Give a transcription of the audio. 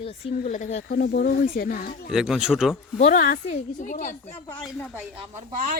সিমগুলো দেখো এখনো বড় হইছে না, একদম ছোট। বড় আছে, কিছু বড় আছে। ভাই না ভাই, আমার ভাই।